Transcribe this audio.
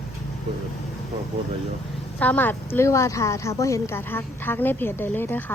เปิดพ่อโพสต์ไว้อยู่ สามารถหรือว่าถ้าบ่เห็นก็ทักในเพจได้เลยนะคะ